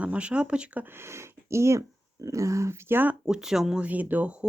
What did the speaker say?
Шапочка. І я у цьому відео.